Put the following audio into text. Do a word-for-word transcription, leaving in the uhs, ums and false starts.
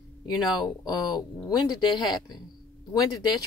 You know, uh, when did that happen? When did that